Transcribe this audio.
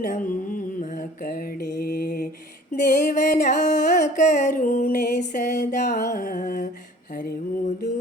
ನಮ್ಮ ಕಡೆ. ದೇವನ ಕರುಣೆ ಸದಾ ಹರಿವುದು.